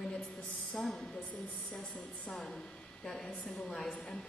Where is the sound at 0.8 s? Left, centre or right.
Left.